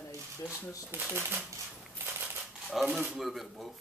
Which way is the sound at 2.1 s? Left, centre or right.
Right.